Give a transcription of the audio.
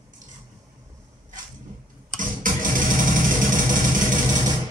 (no speech)